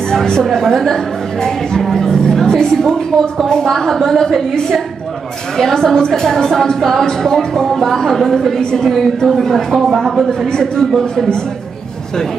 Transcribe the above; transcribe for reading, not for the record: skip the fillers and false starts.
Sobre a banda. facebook.com/bandafelicia. E a nossa música tá no soundcloud.com/bandafelicia, tem no youtube.com/bandafelicia, tudo Banda Felícia. Isso aí.